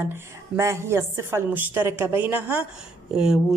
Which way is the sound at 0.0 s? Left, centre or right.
Centre.